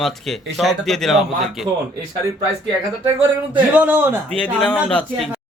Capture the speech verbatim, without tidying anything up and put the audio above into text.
আজকে সব দিয়ে দিলাম আপনাদেরকে। মাখন। এই শাড়ির প্রাইস কি এক হাজার টাকা করে এর মধ্যে? জীবনেও না। দিয়ে দিলাম আমরা আজকে।